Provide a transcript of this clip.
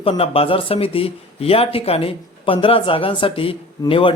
उत्पन्न बाजार समिती या ठिकाणी 15 जागांसाठी निवड.